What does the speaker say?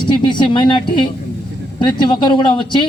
ST, BC, minority ప్రతి ఒక్కరు కూడా వచ్చి.